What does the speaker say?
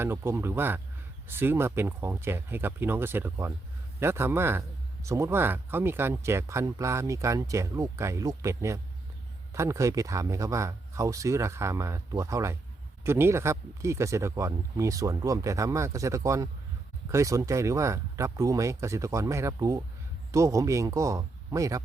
อบรมหรือว่าซื้อมาเป็นของแจกให้กับพี่น้องเกษตรกร แล้วถามว่าสมมุติว่าเขามีการแจกพันธุ์ปลา มีการแจกลูกไก่ลูกเป็ดเนี่ย ท่านเคยไปถามไหมครับว่าเขาซื้อราคามาตัวเท่าไหร่ จุดนี้แหละครับที่เกษตรกรมีส่วนร่วมแต่ถามว่าเกษตรกร เคยสนใจหรือว่ารับรู้ไหมเกษตรกรไม่รับรู้ ตัวผมเองก็ไม่รับ